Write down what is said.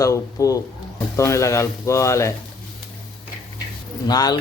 ఉప్పు మొత్తం ఇలా కలుపుకోవాలి. 4.